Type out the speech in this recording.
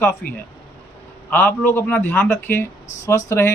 काफ़ी है। आप लोग अपना ध्यान रखें, स्वस्थ रहें।